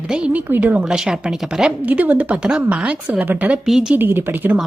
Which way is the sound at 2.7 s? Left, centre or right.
Right.